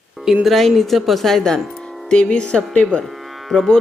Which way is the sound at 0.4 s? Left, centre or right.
Centre.